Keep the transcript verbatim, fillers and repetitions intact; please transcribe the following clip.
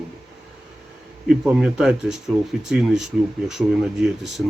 І пам'ятайте, що офіційний шлюб, якщо ви надієтеся.